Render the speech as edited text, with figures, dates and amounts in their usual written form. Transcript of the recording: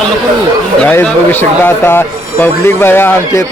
Guys, बघू शकता आता पब्लिक बाया आमच्या.